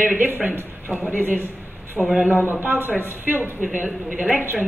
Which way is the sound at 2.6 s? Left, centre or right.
Right.